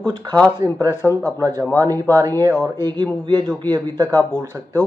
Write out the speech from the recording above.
कुछ खास इंप्रेशन अपना जमा नहीं पा रही है। और एक ही मूवी है जो कि अभी तक आप बोल सकते हो।